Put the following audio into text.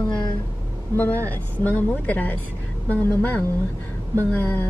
Mga mamas, mga mudras, mga mamang, mga